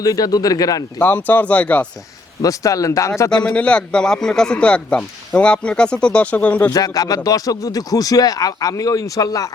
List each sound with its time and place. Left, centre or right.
0.0 s speech: left
0.9 s speech: left
2.4 s speech: left
3.5 s speech: centre
6.7 s speech: left